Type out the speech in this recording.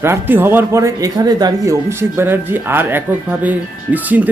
প্রার্থী হওয়ার পরে এখানে দাঁড়িয়ে অভিষেক ব্যানার্জি আর এককভাবে নিশ্চিন্তে।